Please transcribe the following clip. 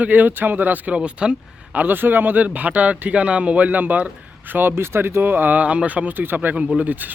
এই হচ্ছে আমাদের আজকের অবস্থান। আর দর্শক, আমাদের ভাটার ঠিকানা, মোবাইল নাম্বার সব বিস্তারিত আমরা সমস্ত কিছু আপনারা এখন বলে দিচ্ছি।